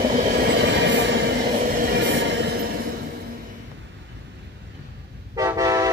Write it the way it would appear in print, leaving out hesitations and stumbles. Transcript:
(no speech)